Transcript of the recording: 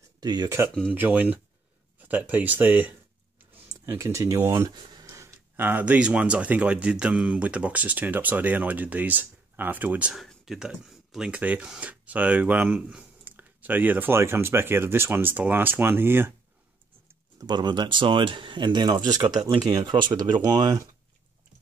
Do your cut and join for that piece there and continue on. These ones, I think I did them with the boxes turned upside down. I did these afterwards, did that link there. So yeah, the flow comes back out of this one's the last one here, the bottom of that side, and then I've just got that linking across with a bit of wire.